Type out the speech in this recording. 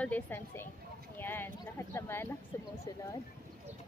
Distancing. Ayan, lahat naman sumusunod.